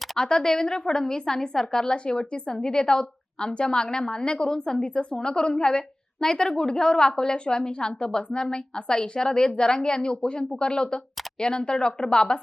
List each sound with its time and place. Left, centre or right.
0.2 s a woman's voice: centre